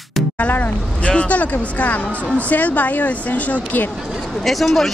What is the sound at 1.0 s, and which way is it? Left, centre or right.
A woman's voice, left.